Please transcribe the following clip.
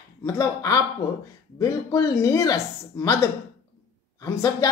मतलब आप बिल्कुल नीरस मद, हम सब।